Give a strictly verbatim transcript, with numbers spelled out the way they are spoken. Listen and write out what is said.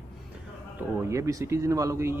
तो ये भी सिटीज़न वालों की।